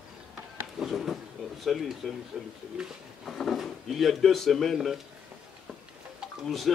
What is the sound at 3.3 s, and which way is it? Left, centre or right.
Speech, centre.